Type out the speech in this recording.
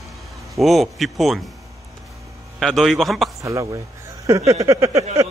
오, 비폰. 야, 너 이거 한 박스 달라고 해.